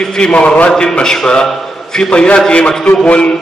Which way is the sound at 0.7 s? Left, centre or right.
Centre.